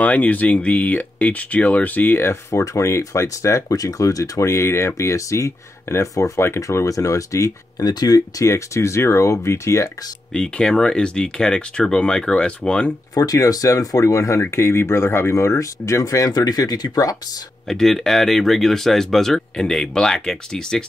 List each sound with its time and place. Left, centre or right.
0.0 s speech: left
2.5 s speech: left
10.3 s speech: centre
13.1 s speech: left
14.5 s speech: left
17.6 s speech: centre